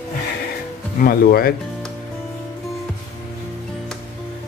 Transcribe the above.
Maluwag.